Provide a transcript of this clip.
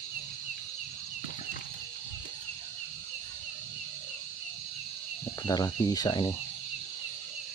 Bentar lagi isya ini.